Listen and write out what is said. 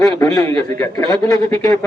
ভুলে হয়ে গেছে। খেলাধুলা যদি কেউ।